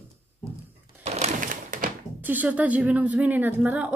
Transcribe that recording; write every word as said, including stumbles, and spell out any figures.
تيشيرتات جايبينهم زوينين هاد المرة.